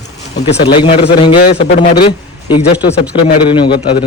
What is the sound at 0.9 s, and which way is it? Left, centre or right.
Speech, left.